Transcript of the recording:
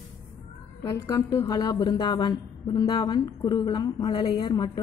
Welcome to hello Brindavan. Brindavan குருகுலம் மழலையர் மற்றும்.